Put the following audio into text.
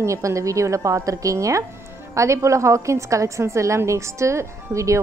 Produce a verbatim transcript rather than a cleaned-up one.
நீங்கள் இப்போ இந்த வீடியோவில் பார்த்துருக்கீங்க. அதே போல் ஹாக்கின்ஸ் கலெக்ஷன்ஸ் எல்லாம் நெக்ஸ்ட்டு வீடியோ.